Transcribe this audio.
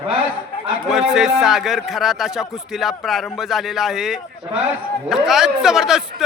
Versus सागर खरात अशा कुस्तीला प्रारंभ झालेला आहे. काय जबरदस्त.